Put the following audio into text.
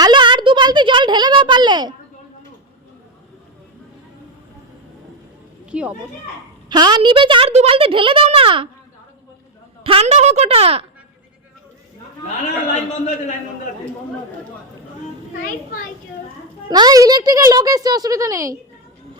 Hello, আর দু বালতি জল ঢেলে দাও পারলে। কি অবস্থা! হ্যাঁ নিবে, আর দু বালতি ঢেলে দাও না, ঠান্ডা হোক ওটা। না, ইলেকট্রিকের লোক এসছে, অসুবিধা নেই।